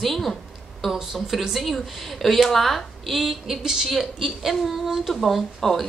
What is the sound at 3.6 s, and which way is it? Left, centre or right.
Speech, centre.